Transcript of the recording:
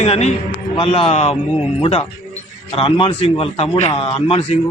అని వాళ్ళ ముఠ హనుమాన్ సింగ్ వాళ్ళ తమ్ముడు హనుమాన్ సింగ్.